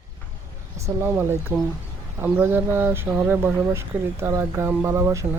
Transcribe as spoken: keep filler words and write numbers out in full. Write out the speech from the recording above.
আসসালামু আলাইকুম। আমরা যারা শহরে বসবাস করি তারা গ্রাম ভালোবাসে না।